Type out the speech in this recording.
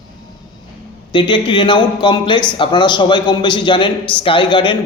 এটি একটি renowned complex, আপনারা সবাই কম বেশি জানেন, স্কাই গার্ডেন।